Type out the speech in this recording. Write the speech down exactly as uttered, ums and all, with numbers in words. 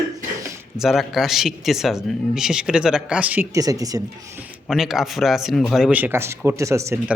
যারা কাজ শিখতে চান, বিশেষ করে যারা কাজ শিখতে চাইতেছেন, অনেক আফরা আছেন ঘরে বসে কাজ করতে চাচ্ছেন, তারা।